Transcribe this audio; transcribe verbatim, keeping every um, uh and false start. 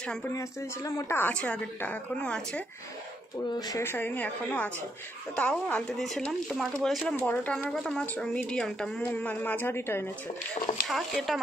Shampoo নিয়ে আসতে দিয়েছিলাম, ওটা আছে, আগেরটা এখনও আছে, পুরো শেষ হয়নি, এখনও আছে। তো তাও আনতে দিয়েছিলাম। তো মাকে বলেছিলাম বড়োটা আনার কথা, মা মিডিয়ামটা মানে মাঝারিটা এনেছে। থাক এটা।